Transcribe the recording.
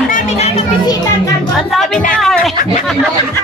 Dami na ng bisita. Ang dami na eh.